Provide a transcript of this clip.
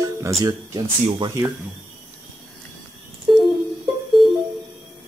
And as you can see over here,